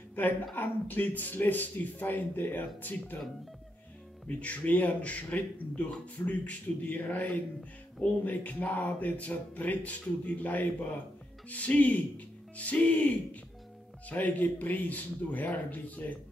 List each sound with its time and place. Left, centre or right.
0.6 s speech: left
4.3 s speech: left